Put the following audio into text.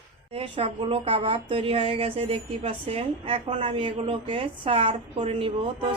সবগুলো কাবাব তৈরি হয়ে গেছে, দেখতেই পাচ্ছেন। এখন আমি এগুলোকে সার্ভ করে নিব। তো।